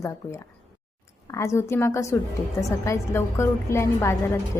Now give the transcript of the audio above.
दाखवूया. आज होती माका सुट्टी, तर सकाळीच लवकर उठले आणि बाजारात गेले.